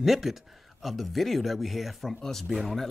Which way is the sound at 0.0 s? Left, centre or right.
Centre.